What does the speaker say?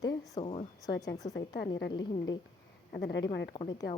So soya chunks ಸಹಿತ ನೀರಲ್ಲಿ ಹಿಂಡಿ ಅದನ್ನು ರೆಡಿ ಮಾಡಿಟ್ಕೊಂಡಿದ್ದೆ.